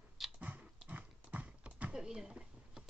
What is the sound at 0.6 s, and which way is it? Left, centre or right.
Horse, right.